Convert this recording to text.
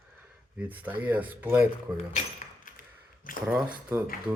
Відстає з плиткою. Просто.